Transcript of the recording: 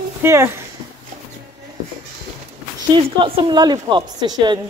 Here. She's got some lollipops to share.